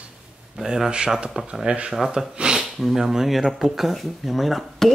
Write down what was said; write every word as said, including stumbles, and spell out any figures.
Era chata pra caralho, é chata. E minha mãe era pouca. Minha mãe era pouca.